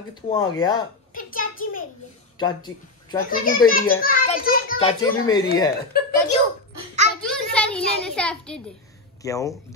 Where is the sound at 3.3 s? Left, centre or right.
Left.